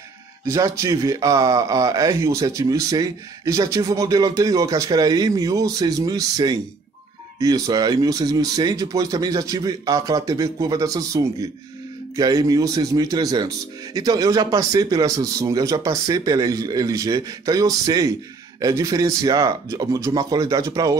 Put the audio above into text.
Já tive a RU7100 e já tive o modelo anterior, que acho que era a MU6100. Isso, a MU6100. Depois também já tive aquela TV curva da Samsung, que é a MU6300. Então eu já passei pela Samsung, eu já passei pela LG, então eu sei diferenciar de uma qualidade para outra.